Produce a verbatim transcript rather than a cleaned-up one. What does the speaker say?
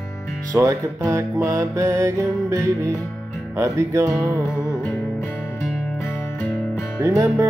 So I could pack my bag and baby, I'd be gone. Remember.